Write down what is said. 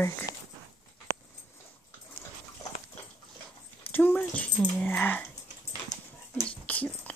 Too much? Yeah. He's cute.